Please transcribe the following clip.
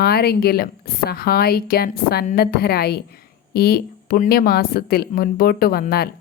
ആരെങ്കിലും സഹായിക്കാൻ സന്നദ്ധരായി ഈ പുണ്യമാസത്തിൽ മുൻപോട്ട് വന്നാൽ.